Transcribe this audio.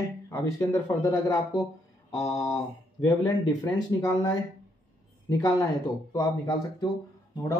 अब इसके अंदर फर्दर अगर आपको वेवलेंथ डिफरेंस निकालना है तो आप निकाल सकते हो, नो डाउट।